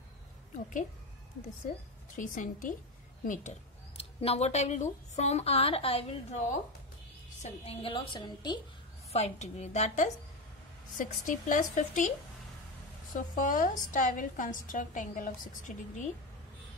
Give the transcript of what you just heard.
Okay, this is 3 centimeter. Now what I will do, from R I will draw some angle of 75 degree, that is 60 plus 15. So first I will construct angle of 60 degree.